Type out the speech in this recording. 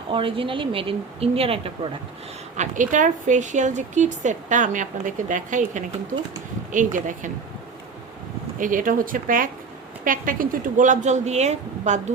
Originally made in ইন্ডিয়ার একটা product. আর এটার ফেসিয়াল যে কিট সেটটা আমি আপনাদেরকে দেখাই, এখানে কিন্তু এই যে দেখেন, এই যে এটা হচ্ছে প্যাকটা কিন্তু একটু গোলাপ জল দিয়ে বা।